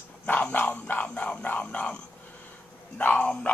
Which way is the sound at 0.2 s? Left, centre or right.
Left.